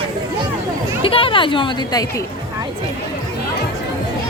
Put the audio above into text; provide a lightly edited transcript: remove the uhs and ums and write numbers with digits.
ती काय राजमामा तिथं आहे ती.